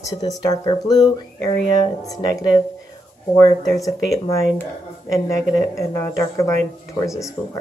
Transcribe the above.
To this darker blue area, it's negative, or if there's a faint line and negative and a darker line towards this blue part.